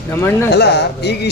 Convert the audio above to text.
ನಮ್ಮಣ್ಣ. ಅಲ್ಲ, ಈಗ.